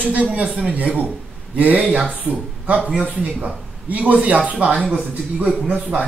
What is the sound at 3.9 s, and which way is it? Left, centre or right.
Speech, right.